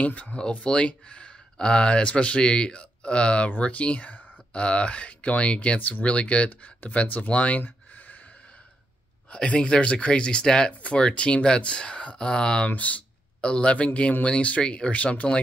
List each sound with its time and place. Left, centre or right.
0.0 s speech: left
9.3 s speech: left
10.7 s speech: left